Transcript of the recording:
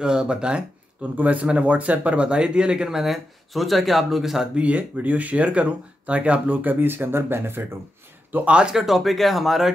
बताएं। तो उनको वैसे मैंने व्हाट्सएप पर बता ही दिया, लेकिन मैंने सोचा कि आप लोगों के साथ भी ये वीडियो शेयर करूं ताकि आप लोग का भी इसके अंदर बेनिफिट हो। तो आज का टॉपिक है हमारा।